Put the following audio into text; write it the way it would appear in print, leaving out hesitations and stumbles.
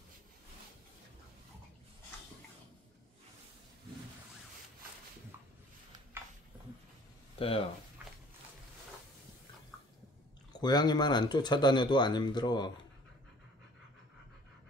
따야, 고양이만 안 쫓아다녀도 안 힘들어.